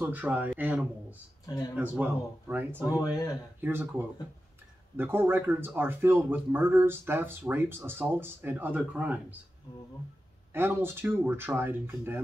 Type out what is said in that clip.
Try animals as well, right? So oh, yeah. Here's a quote. The court records are filled with murders, thefts, rapes, assaults, and other crimes. Mm-hmm. Animals, too, were tried and condemned.